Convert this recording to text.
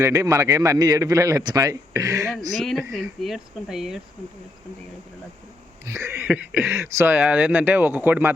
మనకేంది అన్ని ఏడు పిల్లలు వచ్చినాయి. నేనే ఫ్రెండ్స్ ఏడ్చుకుంటా ఏడ్చుకుంటా ఏడ్చుకుంటా ఏడు పిల్లలు వచ్చినాయి. సో అదేంటంటే ఒక కోడి మాత్రం.